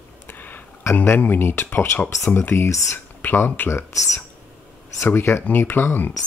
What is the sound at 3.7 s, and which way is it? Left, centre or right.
Speech, left.